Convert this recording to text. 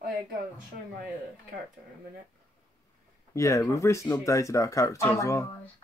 Oh yeah, guys, I'll show you my character in a minute. Yeah, we've recently updated our character as well.